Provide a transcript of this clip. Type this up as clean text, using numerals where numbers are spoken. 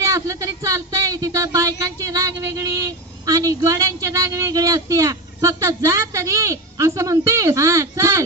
असलं तरी चालतंय. तिथं बायकांची रांग वेगळी आणि गड्यांची रांग वेगळी असते. फक्त जा तरी. असं म्हणतेस? हा, चल.